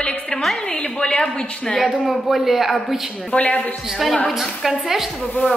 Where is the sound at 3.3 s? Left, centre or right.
Left.